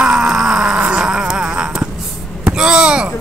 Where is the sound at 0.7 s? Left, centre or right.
Centre.